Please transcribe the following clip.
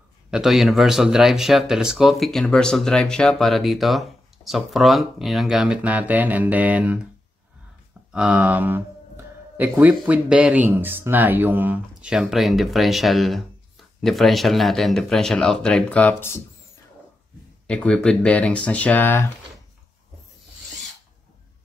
Ito, universal drive shaft, telescopic universal drive shaft para dito. Sa front, yun ang gamit natin. And then, equipped with bearings na yung, syempre, yung differential natin, differential outdrive cups. Equipped with bearings na siya.